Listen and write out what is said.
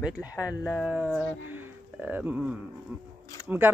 الحال.